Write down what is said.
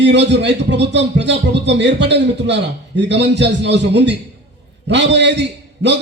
ఈ రోజు రైతు ప్రభుత్వం, ప్రజా ప్రభుత్వం ఏర్పడ్డది మిత్రులారా. ఇది గమనించాల్సిన అవసరం ఉంది. రాబోయేది.